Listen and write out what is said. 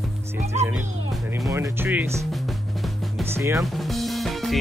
See if there's any more in the trees. Can you see them?